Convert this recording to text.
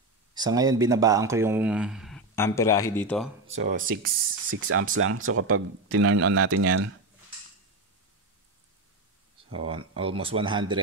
Sa ngayon, binabaan ko yung amperahe dito. So 6 amps lang. So kapag tinurn on natin yan, so almost 100.